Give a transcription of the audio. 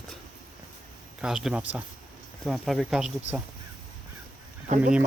Każdy ma psa. To ma prawie każdy psa. Tylko my nie.